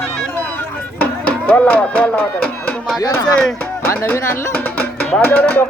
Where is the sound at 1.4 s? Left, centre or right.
Left.